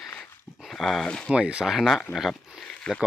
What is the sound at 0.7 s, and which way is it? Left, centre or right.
Speech, centre.